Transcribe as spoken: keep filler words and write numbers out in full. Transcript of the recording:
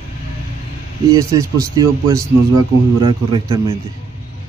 Y este dispositivo pues nos va a configurar correctamente.